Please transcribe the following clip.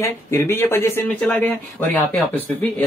है, फिर भी ये पोजीशन में चला गया है और यहाँ पे अपोस्ट्रोफी।